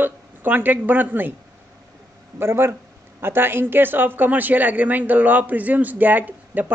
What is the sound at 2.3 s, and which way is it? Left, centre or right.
Speech, right.